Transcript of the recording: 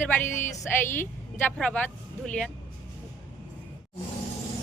বাড়ি এই জাফরাবাদ, ধুলিয়ান।